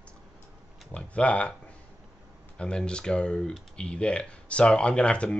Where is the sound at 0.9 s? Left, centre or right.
Centre.